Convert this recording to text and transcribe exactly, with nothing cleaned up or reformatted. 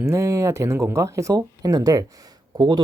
내야 되는 건가 해서 했는데 그거도.